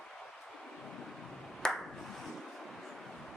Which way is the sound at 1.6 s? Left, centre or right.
Centre.